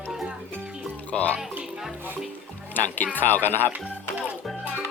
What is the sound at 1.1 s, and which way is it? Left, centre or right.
Speech, left.